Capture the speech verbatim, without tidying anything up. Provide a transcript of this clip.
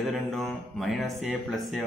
எது ரெண்டும்? Minus A plus A.